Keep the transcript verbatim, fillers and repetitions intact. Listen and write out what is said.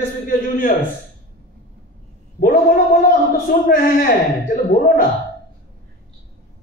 With your juniors? बोलो बोलो बोलो, हम तो सुन रहे हैं, चलो बोलो ना।